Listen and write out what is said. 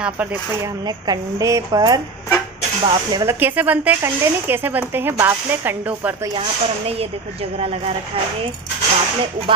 यहाँ पर देखो ये हमने कंडे पर बाफले, मतलब कैसे बनते हैं कंडे नहीं, कैसे बनते हैं बाफले कंडों पर। तो यहाँ पर हमने ये देखो जगरा लगा रखा है, बाफले।